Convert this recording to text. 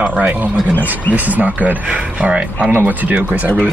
Not right. Oh my goodness, this is not good. All right, I don't know what to do, Grace. I really